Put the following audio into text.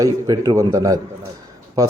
பெற்று வந்தனர்.